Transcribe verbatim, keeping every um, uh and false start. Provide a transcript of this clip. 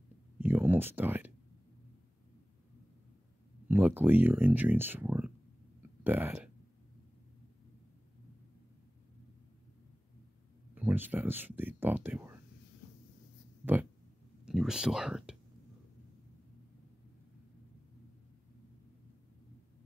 You almost died. Luckily, your injuries weren't bad. They weren't as bad as they thought they were. But you were still hurt.